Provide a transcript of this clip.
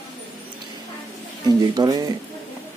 Injektornya.